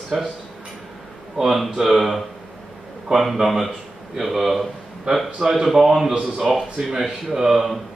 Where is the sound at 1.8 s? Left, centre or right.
Centre.